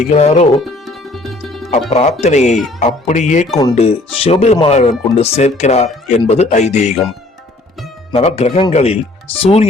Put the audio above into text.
செய்கிறாரோ அப்பிரார்த்தனையை அப்படியே கொண்டு சிவபெருமானிடம் கொண்டு சேர்க்கிறார் என்பது ஐதீகம். நவகிரகங்களில் சூரிய